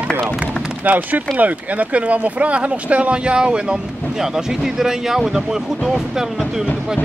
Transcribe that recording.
Dankjewel. Nou, superleuk. En dan kunnen we allemaal vragen nog stellen aan jou. En dan, ja, dan ziet iedereen jou. En dan moet je goed doorvertellen natuurlijk wat